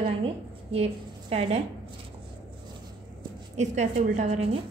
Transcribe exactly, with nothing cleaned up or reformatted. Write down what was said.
लगाएंगे, ये पैड है, इसको ऐसे उल्टा करेंगे।